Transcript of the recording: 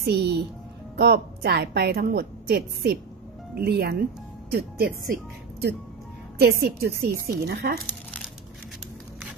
ก็จ่ายไปทั้งหมด 70 เหรียญจุด70จุด70.44นะคะ